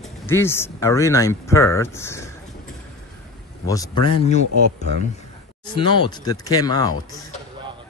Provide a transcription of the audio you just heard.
This arena in Perth was brand new open. This note that came out.